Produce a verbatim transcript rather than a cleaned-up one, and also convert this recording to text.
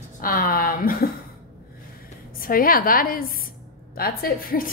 Um, so yeah, that is, that's it for